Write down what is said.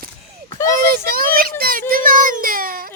Öyle demişler değil mi anne?